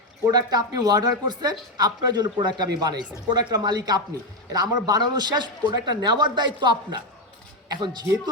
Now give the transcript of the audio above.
প্রোডাক্টটা আপনি অর্ডার করছেন, আপনার জন্য প্রোডাক্ট আমি বানাইছি, প্রোডাক্টটার মালিক আপনি, এটা আমার বানানো শেষ, প্রোডাক্টটা নেওয়ার দায়িত্ব আপনার। এখন যেহেতু